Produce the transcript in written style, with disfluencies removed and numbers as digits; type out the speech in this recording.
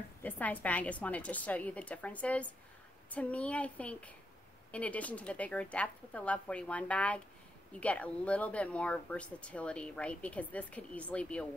This size bag, I just wanted to show you the differences. To me, I think in addition to the bigger depth with the Love41 bag, you get a little bit more versatility, right? Because this could easily be a